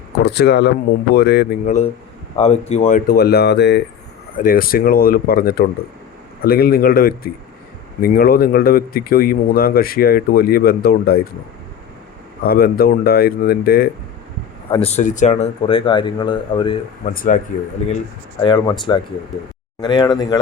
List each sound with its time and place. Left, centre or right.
0.2 s speech: left
2.3 s speech: left
12.5 s speech: left
14.7 s speech: left
17.2 s speech: left
18.4 s speech: centre